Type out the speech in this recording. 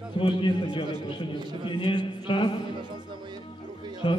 Słusznie, sędziowie proszeni o skupienie. Czas. Czas.